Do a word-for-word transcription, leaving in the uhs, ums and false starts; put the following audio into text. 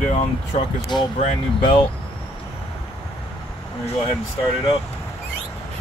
On the truck as well, brand new belt. I'm gonna go ahead and start it up.